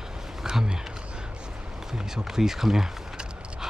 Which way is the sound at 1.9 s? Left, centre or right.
Centre.